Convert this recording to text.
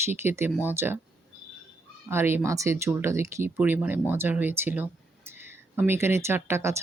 খেতে মজা। আর এই মাছের ঝোলটা যে কী পরিমাণে মজার হয়েছিল। আমি এখানে 4টা কাঁচা।